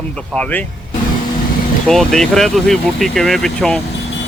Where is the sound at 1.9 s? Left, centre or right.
Centre.